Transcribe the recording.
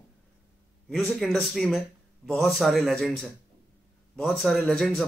Music industry में बहुत सारे लेजेंड्स हैं, बहुत सारे लेजेंड्स।